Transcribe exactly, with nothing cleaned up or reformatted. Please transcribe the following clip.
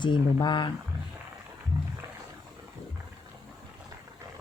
จีนดูบ้าง